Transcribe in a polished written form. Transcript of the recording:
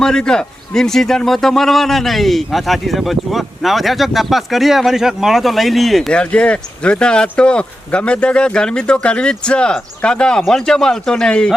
મરી કે બિન સિઝનમાં તો મરવાના નહીં. હા, સાચી છે બચ્ચું હો. ના હવે ચોક તપાસ કરીએ, વળી ચોક મળે તો લઈ લઈએ. જે જોઈતા આજ તો ગમે તે કે ગરમી તો કરવી જ છે કાકા, અમલ ચમ હાલતો નહીં.